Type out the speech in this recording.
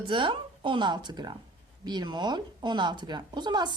16 gram. 1 mol 16 gram. O zaman